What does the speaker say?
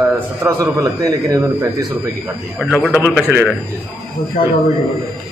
1700 रुपये लगते हैं, लेकिन इन्होंने 3500 रुपये की काटी है। मतलब डबल पैसे ले रहे हैं। तो क्या कार्रवाई?